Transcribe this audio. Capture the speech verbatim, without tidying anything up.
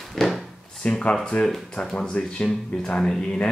Sim kartı takmanız için bir tane iğne.